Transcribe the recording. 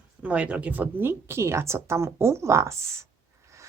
Moje drogie wodniki, a co tam u Was?